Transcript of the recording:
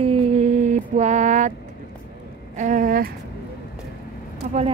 Dibuat apa?